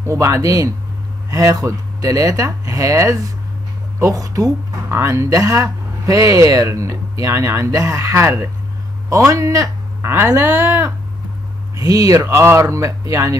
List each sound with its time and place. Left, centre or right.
0.0 s speech: right
4.8 s speech: right
9.3 s speech: right